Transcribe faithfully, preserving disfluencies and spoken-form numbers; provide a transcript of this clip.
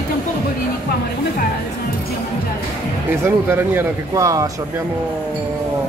Un poco vieni qua, amore, come fai la sonologia a mangiare? E saluta Raniero, che qua abbiamo.